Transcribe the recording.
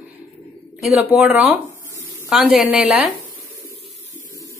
இதில் போடுறோம் காஞ்ச எண்ணெயில்.